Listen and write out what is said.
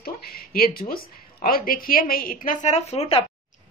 तो ये जूस। और देखिए मैं इतना सारा फ्रूट।